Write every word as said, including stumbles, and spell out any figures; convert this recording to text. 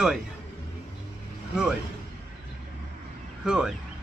Hoy. Hoy. Hoy.